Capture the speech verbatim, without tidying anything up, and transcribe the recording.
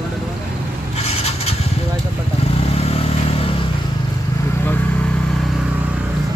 ये भाई साहब बता।